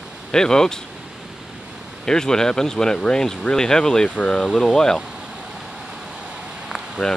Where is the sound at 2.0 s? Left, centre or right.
Centre.